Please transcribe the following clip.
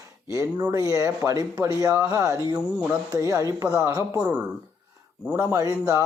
என்னுடைய படிப்படியாக அறியும் குணத்தை அழிப்பதாக பொருள். குணம் அழிந்தால்.